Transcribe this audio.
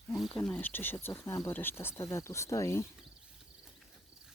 Łąkę, no jeszcze się cofnę, bo reszta stada tu stoi.